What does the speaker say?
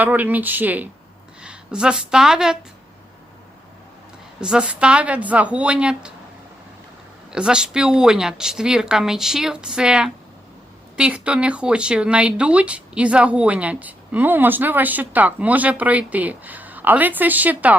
Король мечей. Заставят, заставят, загонят, зашпіонять. Четвірка мечів — це тих, хто не хоче, найдуть і загонять. Ну, можливо, що так, може пройти. Але це ще так.